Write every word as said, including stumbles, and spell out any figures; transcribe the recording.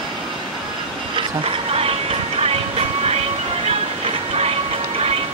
Sao?